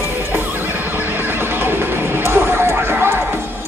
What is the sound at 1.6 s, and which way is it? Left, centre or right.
Music, right.